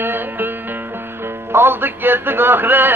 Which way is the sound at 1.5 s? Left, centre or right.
Right.